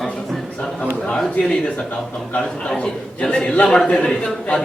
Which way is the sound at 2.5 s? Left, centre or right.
Centre.